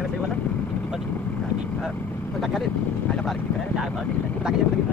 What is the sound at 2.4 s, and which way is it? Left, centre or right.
Speech, centre.